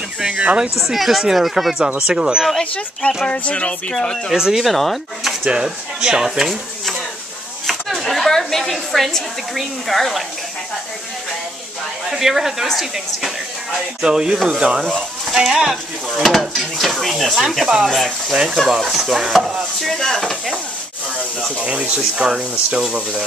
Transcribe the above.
I like to see Chrissy in a recovered zone. Let's take a look. No, it's just peppers. They're just growing. Is it even on? Dead. Chopping. The rhubarb making friends with the green garlic. Have you ever had those two things together? So you've moved on. I have. You got And he kept feeding us, so we kept coming back. Lamb kebabs going on. Sure enough. Yeah. Looks like Andy's just guarding the stove over there.